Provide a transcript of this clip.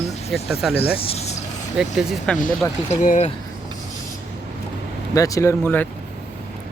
एकटाच आलेला आहे, एकट्याचीच फॅमिली आहे, बाकी सगळं बॅचलर मुलं आहेत.